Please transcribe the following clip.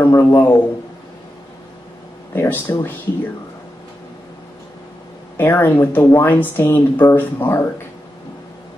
Merlot. They are still here. Aaron with the wine-stained birthmark.